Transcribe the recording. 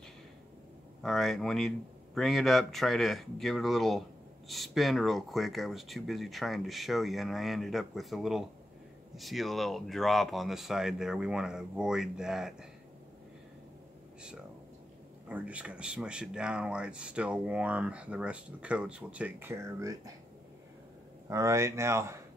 All right, and when you bring it up, try to give it a little spin real quick. I was too busy trying to show you, and I ended up with a little, you see a little drop on the side there. We want to avoid that. So we're just going to smush it down while it's still warm. The rest of the coats will take care of it. All right, now